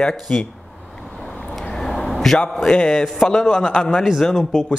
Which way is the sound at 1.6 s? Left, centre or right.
Centre.